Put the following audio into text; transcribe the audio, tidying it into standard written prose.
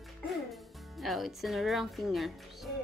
Oh, it's in the wrong finger.